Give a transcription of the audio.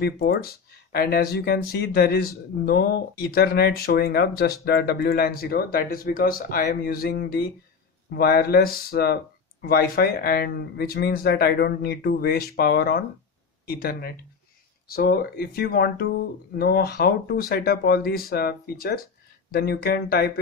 ports, and as you can see, there is no Ethernet showing up, just the WLAN0. That is because I am using the wireless Wi-Fi, and which means that I don't need to waste power on Ethernet. So if you want to know how to set up all these features, then you can type